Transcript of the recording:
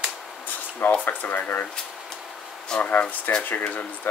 All effects of Vanguard. I don't have stand triggers in this deck.